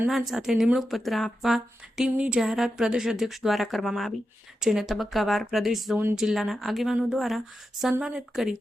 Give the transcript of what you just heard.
સન્માન સાથે નિમણૂક પત્ર આપવા ટીમની જાહેરાત પ્રદેશ અધ્યક્ષ દ્વારા કરવામાં આવી, જેને તબક્કાવાર પ્રદેશ, ઝોન, જિલ્લાના આગેવાનો દ્વારા સન્માનિત કરી.